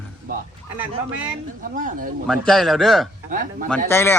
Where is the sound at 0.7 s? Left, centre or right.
Centre.